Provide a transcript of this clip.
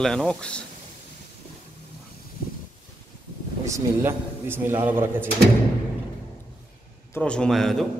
لينوكس. بسم الله بسم الله على بركة الله. الدروج هما هادو.